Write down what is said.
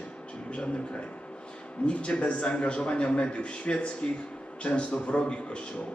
czyli w żadnym kraju. Nigdzie bez zaangażowania mediów świeckich, często wrogich Kościołowi.